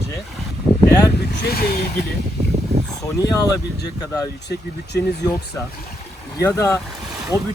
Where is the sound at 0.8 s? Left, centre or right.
Left.